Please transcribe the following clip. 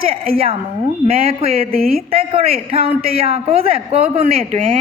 ချက်အရမူမဲခွေသည်သက္ကရာဇ်1199ခုနှစ်တွင